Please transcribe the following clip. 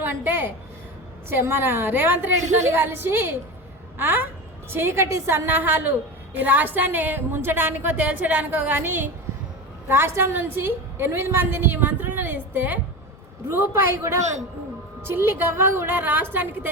అంటే మన రేవంత్ రెడ్డితో కలిసి చీకటి సన్నాహాలు ఈ రాష్ట్రాన్ని ముంచడానికో తేల్చడానికో కానీ రాష్ట్రం నుంచి 8 మందిని మంత్రులను ఇస్తే రూపాయి కూడా చిల్లి గవ్వ కూడా రాష్ట్రానికి.